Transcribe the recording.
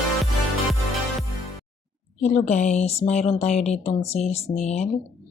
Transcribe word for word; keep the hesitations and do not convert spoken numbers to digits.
Hello guys, mayroon tayo ditong sea snail.